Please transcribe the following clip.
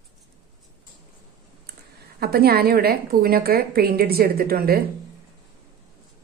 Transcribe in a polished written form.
അപ്പൊ ഞാനിവിടെ പൂവിനൊക്കെ പെയിന്റ് അടിച്ചെടുത്തിട്ടുണ്ട്.